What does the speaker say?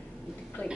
You could click.